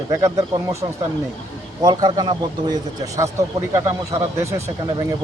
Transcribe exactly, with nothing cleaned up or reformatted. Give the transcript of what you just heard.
বেকারদের কর্মসংস্থান নেই, কলকারখানা বন্ধ হয়ে যাচ্ছে, স্বাস্থ্য পরিকাঠামো সারা দেশে সেখানে ভেঙে।